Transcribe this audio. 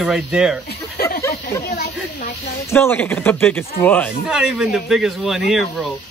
Right there. It's not like I got the biggest one. Not even the biggest one here, bro.